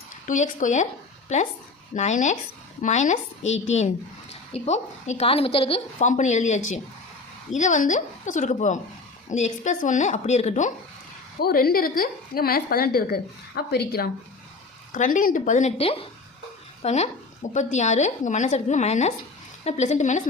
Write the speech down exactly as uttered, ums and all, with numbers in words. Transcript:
Two x square plus nine x minus eighteen. இப்போது நீ காரணி மெத்தடுக்கு ஃபார்ம் பண்ணி எழுதியாச்சு. இதை வந்து இப்போ சுருக்க போகிறோம். இந்த எக்ஸ் ப்ளஸ் ஒன்று அப்படியே இருக்கட்டும். ஓ, ரெண்டு இருக்குது, இங்கே மைனஸ் பதினெட்டு இருக்குது. அப்போ பிரிக்கலாம். ரெண்டு இன்ட்டு பதினெட்டு பாருங்க, முப்பத்தி ஆறு. இங்கே மைனஸ் எடுக்கணும், minus plus into minus.